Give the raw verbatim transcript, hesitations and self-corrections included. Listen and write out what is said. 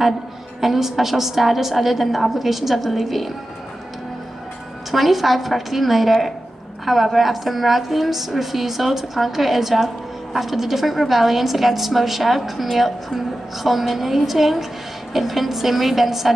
Had any special status other than the obligations of the Levim. Twenty-five perakim later, however, after Meraglim's refusal to conquer Israel, after the different rebellions against Moshe, culminating in Prince Zimri ben